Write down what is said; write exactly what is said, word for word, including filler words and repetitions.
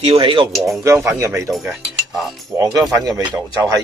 吊起個黃薑粉嘅味道嘅，啊，黃薑粉嘅味道就係。